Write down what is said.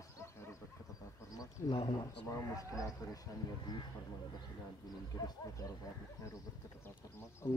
खैर बरकत अता फरमा। तमाम मुश्किलात परेशानियाँ दूर फरमा। इलाहुल आलमीन, इनके रिज़्क़ कारोबार में खैर बरकत अता फरमा।